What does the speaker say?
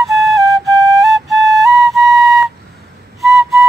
(no speech)